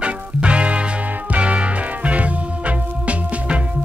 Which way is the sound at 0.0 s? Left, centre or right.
Right.